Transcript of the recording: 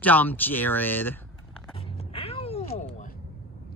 Dumb Jared. Ow!